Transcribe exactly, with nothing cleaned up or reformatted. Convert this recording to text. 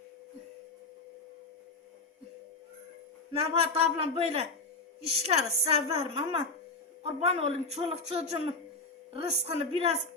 Nebahat ablam böyle işleri severim ama kurban olayım çoluk çocuğumun rızkını biraz.